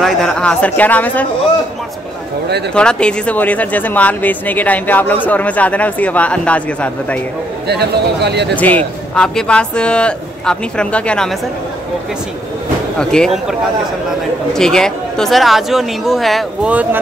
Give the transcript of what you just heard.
इधर। हाँ सर, क्या नाम है सर? थोड़ा तेजी से बोलिए सर, जैसे माल बेचने के टाइम पे आप लोग शोर मचाते हैं ना, उसी अंदाज के साथ बताइए। जैसे लोगों को गालियाँ देता जी। आपके पास अपनी फर्म का क्या नाम है sir? OKC. Okay, Om Prakash Kishan Lal and. ठीक है। तो सर आज जो नींबू है वो।